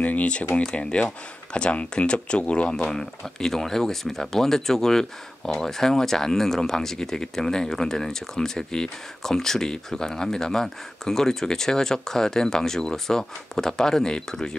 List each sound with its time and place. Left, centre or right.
0.0 s speech: left; by 14.6 s centre